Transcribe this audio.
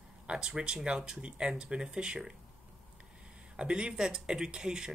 at reaching out to the end beneficiary. I believe that education